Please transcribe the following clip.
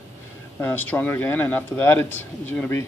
stronger again, and after that, it's going to be.